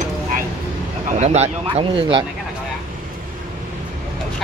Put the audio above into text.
Rồi đóng lại, đóng lại.